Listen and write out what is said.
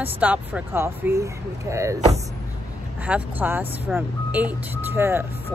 I stopped for coffee because I have class from 8 to